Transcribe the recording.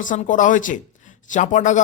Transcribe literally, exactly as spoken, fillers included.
করা হয়েছে। চাঁপাডাঙ্গা।